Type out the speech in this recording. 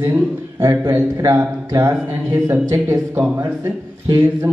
In 12th class and his subject is commerce. He is